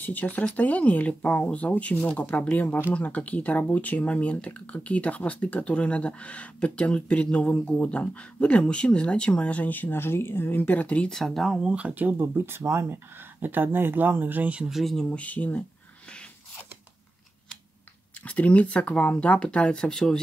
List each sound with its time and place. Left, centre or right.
0.0 s speech: left
11.1 s speech: centre
11.7 s speech: centre
14.7 s speech: centre
18.2 s speech: centre